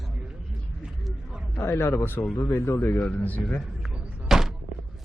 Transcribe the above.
Aile arabası olduğu belli oluyor gördüğünüz gibi.